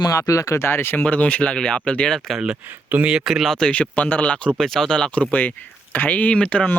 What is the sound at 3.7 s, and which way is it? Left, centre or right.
Speech, left.